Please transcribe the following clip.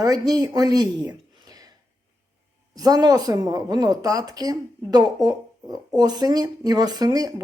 Одній олії. Заносимо в нотатки до осені і восени.